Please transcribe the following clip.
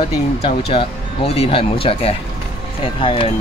有電就着，冇電係唔會着嘅，即係太陽。